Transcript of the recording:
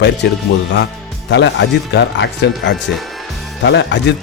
பயிற்சி எடுக்கும்போது தான் தல அஜித் கார் ஆக்சிடென்ட் ஆச்சு. தல அஜித்.